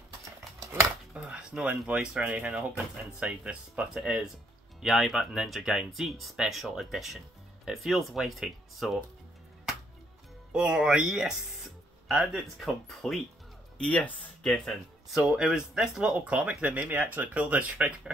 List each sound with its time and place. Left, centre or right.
1.1 s speech: centre
10.5 s speech: centre
13.7 s speech: centre
14.4 s speech: centre